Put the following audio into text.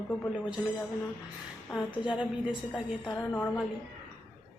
বলে বোঝানো যাবে না। তো যারা বিদেশে থাকে তারা নর্মালি।